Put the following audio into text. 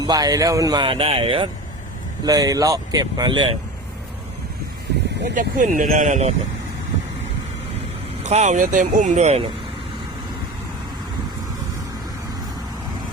ใบแล้วมันมาได้ก็ เลยเลาะเก็บมาเรื่อย ก็จะขึ้นอยู่แล้วนะรถ ข้าวมันจะเต็มอุ้มด้วยนะ